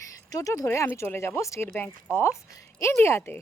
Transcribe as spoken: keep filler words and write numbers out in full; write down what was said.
টোটো ধরে আমি চলে যাব state bank of ইন্ডিয়াতে।